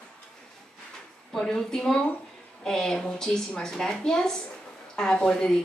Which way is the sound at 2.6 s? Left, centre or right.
Centre.